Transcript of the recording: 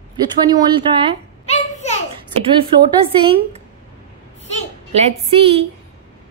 Which one you want to try? Pencil. It will float or sink? Sink. Let's see.